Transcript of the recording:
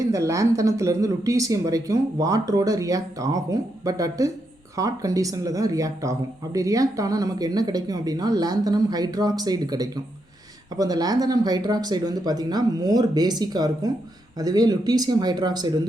இந்த லேந்தனத்துலேருந்து லுட்டீசியம் வரைக்கும் வாட்டரோட ரியாக்ட் ஆகும். But at hot கண்டிஷனில் தான் ரியாக்ட் ஆகும். அப்படி ரியாக்ட் ஆனால் நமக்கு என்ன கிடைக்கும் அப்படின்னா லேந்தனம் ஹைட்ராக்சைடு கிடைக்கும். அப்போ அந்த லேந்தனம் ஹைட்ராக்சைடு வந்து பார்த்திங்கன்னா மோர் பேசிக்காக இருக்கும். அதுவே லுட்டீசியம் ஹைட்ராக்சைடு வந்து